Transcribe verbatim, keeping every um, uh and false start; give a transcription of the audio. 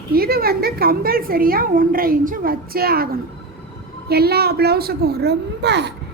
இது வந்து கம்பல்சரியாக ஒன்றரை இன்ச்சு வச்சே ஆகணும் எல்லா ப்ளவுஸுக்கும். ரொம்ப.